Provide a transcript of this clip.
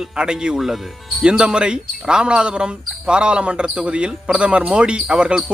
அடங்கியுள்ளது. இந்த முறை ராமநாதபுரம் பாராளுமன்ற தொகுதியில் பிரதமர் மோடி அவர்கள்.